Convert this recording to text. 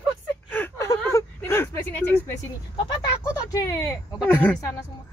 Ini kan sebelah sini aja, sebelah sini. Papa takut kok, Dek. Oh, pada di sana semua.